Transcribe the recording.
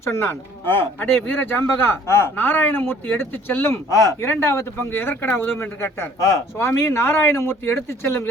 சொன்னான். அடே வீர ஜாம்பகா, நாராயணமூர்த்தி எடுத்து செல்லும் இரண்டாவது பங்கு எதற்கடா உதவும் என்று கேட்டார். சுவாமி, நாராயணமூர்த்தி எடுத்து செல்லும்.